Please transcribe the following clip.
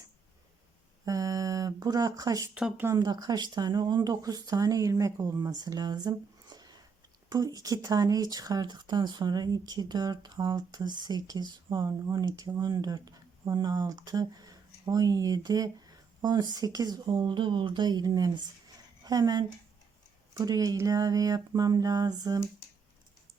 Bura kaç, toplamda kaç tane? 19 tane ilmek olması lazım. Bu iki taneyi çıkardıktan sonra 2, 4, 6, 8, 10, 12, 14, 16, 17, 18 oldu burada ilmeğimiz. Hemen buraya ilave yapmam lazım.